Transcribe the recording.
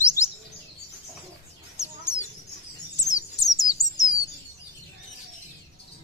(no speech)